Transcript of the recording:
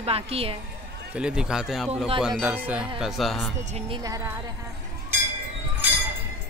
बाकी है। चलिए दिखाते हैं आप लोग को अंदर से कैसा है। झंडी लहरा रहा है।